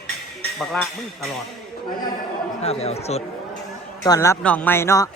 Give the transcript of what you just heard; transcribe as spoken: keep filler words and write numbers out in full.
บักละมึงตลอด ถ้าไปเอาสุด ต้อนรับน้องใหม่เนาะ